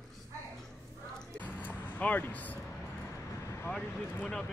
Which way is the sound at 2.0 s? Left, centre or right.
Left.